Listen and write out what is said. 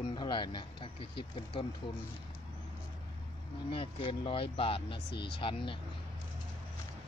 เท่าไหร่นะ ถ้าคิดเป็นต้นทุน ไม่น่าเกิน100 บาทนะ4 ชั้นเนี่ย